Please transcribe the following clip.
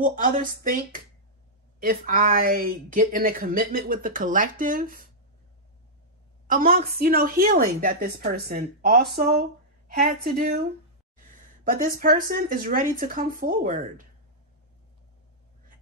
Will others think if I get in a commitment with the collective? Amongst, you know, healing that this person also had to do. But this person is ready to come forward.